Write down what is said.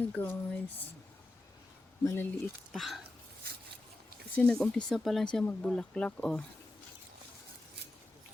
Guys, maliliit pa. Kasi nag-umpisa pa lang siya magbulaklak, oh.